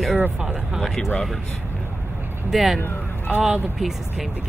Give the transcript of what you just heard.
Earl Fatha Hines. Lucky Roberts. Then all the pieces came together.